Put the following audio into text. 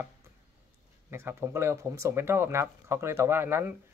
นะครับผมก็เลยว่าผมส่งเป็นรอบนะครับเขาก็เลยตอบว่านั้น